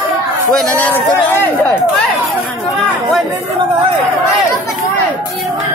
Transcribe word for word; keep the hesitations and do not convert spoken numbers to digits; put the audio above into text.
Woi, nenek. Woi, woi.